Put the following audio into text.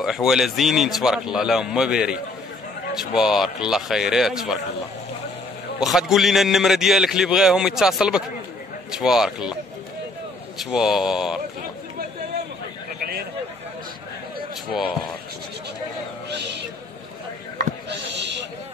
أحوال زينين تبارك الله، اللهم بارك تبارك الله، خيرات تبارك الله. واخا تقول لنا النمرة ديالك اللي بغاهم يتصل بك. تبارك الله تبارك الله تبارك الله.